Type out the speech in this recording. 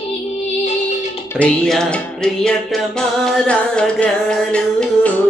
ప్రియ ప్రియతమారాగాలు.